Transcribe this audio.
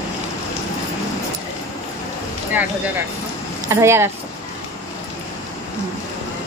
ଏଟା 8800। 8800।